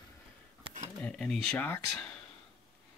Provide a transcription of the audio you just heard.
Any shocks?